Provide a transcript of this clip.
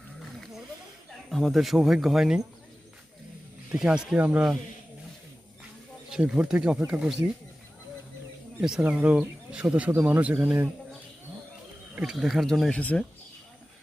আমাদের সৌভাগ্য হয়নি। দেখে আজকে আমরা সেই ভোর থেকে অপেক্ষা করছি। এছাড়া আরও শত শত মানুষ এখানে এটা দেখার জন্য এসেছে।